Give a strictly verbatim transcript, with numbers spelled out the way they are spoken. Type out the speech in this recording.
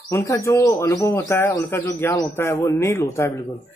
उनका जो अनुभव होता है, उनका जो ज्ञान होता है, वो नील होता है बिल्कुल।